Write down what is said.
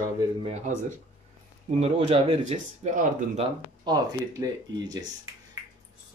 Verilmeye hazır. Bunları ocağa vereceğiz ve ardından afiyetle yiyeceğiz.